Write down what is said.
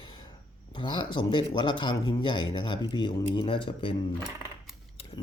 พระสมเด็จวัดระฆังพิมพ์ใหญ่นะครับพี่ๆองค์นี้น่าจะเป็น